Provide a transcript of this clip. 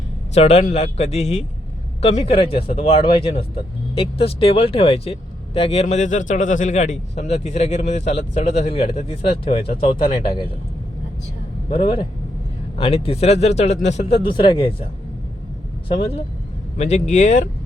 चढणला कधीही कमी करायचे असतात, वाढवायचे नसतात. एक तर स्टेबल ठेवायचे. त्या गिअरमध्ये जर चढत असेल गाडी, समजा तिसऱ्या गिअरमध्ये चढत असेल गाडी, तर तिसराच ठेवायचा, चौथा नाही टाकायचा. बरोबर आहे. आणि तिसऱ्याच जर चढत नसेल तर दुसरा घ्यायचा. समजलं? म्हणजे गिअर.